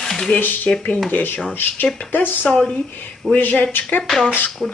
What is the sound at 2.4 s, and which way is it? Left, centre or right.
Speech, centre.